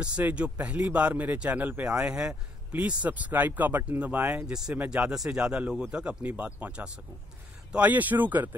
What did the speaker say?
से जो पहली बार मेरे चैनल पे आए हैं, प्लीज़ सब्सक्राइब का बटन दबाएं, जिससे मैं ज़्यादा से ज़्यादा लोगों तक अपनी बात पहुंचा सकूं। तो आइए शुरू करते हैं।